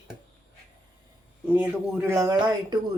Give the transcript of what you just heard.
ഇനി ഇത് ഉരുളകളായിട്ട്.